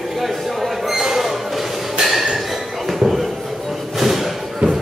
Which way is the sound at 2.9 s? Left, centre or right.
Centre.